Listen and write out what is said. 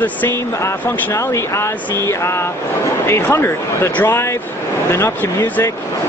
The same functionality as the 800, the drive, the Nokia Music,